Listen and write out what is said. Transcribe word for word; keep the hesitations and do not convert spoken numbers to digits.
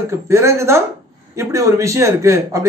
பிறகுதான் இப்படி ஒரு விஷயம் இருக்கு அப்படி.